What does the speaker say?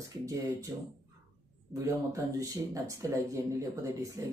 Skip చేయొచ్చు. Video మొత్తం చూసి నచ్చితే లైక్ చేయండి, లేకపోతే డిస్లైక్.